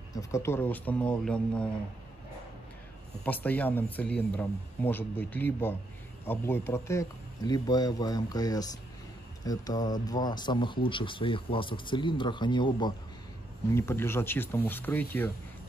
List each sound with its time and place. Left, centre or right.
0.1 s speech: centre
3.3 s speech: centre